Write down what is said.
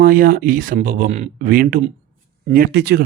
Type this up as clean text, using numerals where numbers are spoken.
ഈ സംഭവം വീണ്ടും ഞെട്ടിച്ചു.